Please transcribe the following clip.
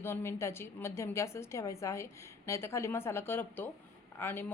2 मिनिटाची मध्यम गॅसच ठेवायचा आहे, नाहीतर खाली मसाला करपतो. आणि मग.